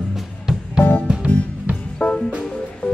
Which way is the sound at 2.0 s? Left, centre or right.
Left.